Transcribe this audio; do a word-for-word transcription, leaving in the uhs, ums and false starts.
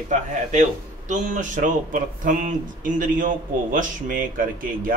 है। अतएव तुम सर्वप्रथम इंद्रियों को वश में करके।